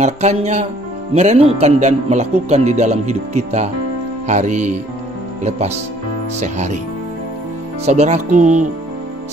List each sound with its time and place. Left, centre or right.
0.0 s speech: centre
6.4 s speech: centre
7.8 s speech: centre